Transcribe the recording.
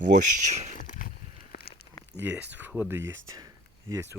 Вощ. Есть, всходы есть. Есть.